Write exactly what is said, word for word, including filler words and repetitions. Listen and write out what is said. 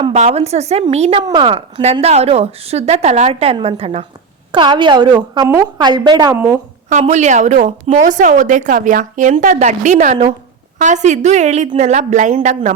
ನಮ್ಮ ಭಾವನ್ ಸೊಸೆ ಮೀನಮ್ಮ. ನಂದ ಅವರು, ಶುದ್ಧ ತಲಾಟೆ ಹನುಮಂತಣ್ಣ. ಕಾವ್ಯ ಅವರು, ಅಮ್ಮು ಅಳ್ಬೇಡ ಅಮ್ಮು. ಅಮೂಲ್ಯ ಅವರು, ಮೋಸ ಹೋದೆ ಕಾವ್ಯ, ಎಂತ ದಡ್ಡಿ ನಾನು. ಆ ಸಿದ್ದು ಹೇಳಿದ್ನೆಲ್ಲ ಬ್ಲೈಂಡ್ ಆಗಿ.